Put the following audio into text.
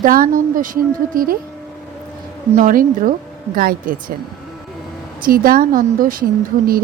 চিদানন্দ সিন্ধু তীরে নরেন্দ্র গাইতেছেন। চিদানন্দ সিন্ধু।